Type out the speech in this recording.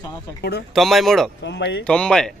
93. 90. 90.